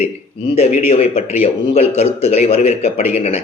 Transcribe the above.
இந்த வீடியோவை பற்றிய உங்கள் கருத்துக்களை வரவேற்கப்படுகின்றன.